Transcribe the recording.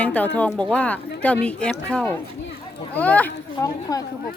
งเต่าทองบอกว่าเจ้ามีแอปเข้า เออกล้องค่อยคือบ่